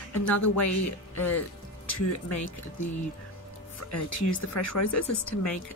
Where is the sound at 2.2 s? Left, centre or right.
Left.